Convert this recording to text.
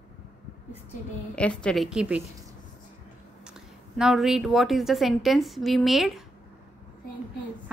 Yesterday. Yesterday. Keep it. Now read what is the sentence we made. Sentence.